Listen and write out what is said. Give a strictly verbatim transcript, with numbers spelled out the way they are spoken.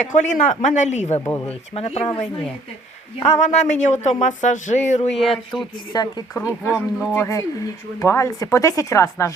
Коліна, мене ліве болить, мене І ви праве ні. знаєте, я А вона мені ото масажирує, тут всякі кругом ноги, пальці. По десять разів.